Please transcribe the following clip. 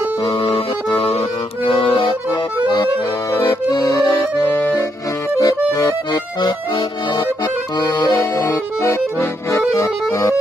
(no speech)